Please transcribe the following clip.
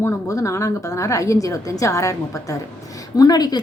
3 9 4 16 5 25 6 6 36. முன்னாடி.